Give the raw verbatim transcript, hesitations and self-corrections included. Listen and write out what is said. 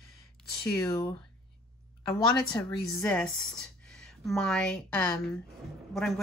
To, I wanted to resist my, um, what I'm going